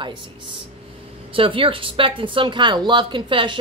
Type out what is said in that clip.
Pisces. So if you're expecting some kind of love confession,